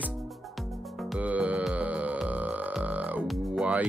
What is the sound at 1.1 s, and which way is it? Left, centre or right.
Music, right.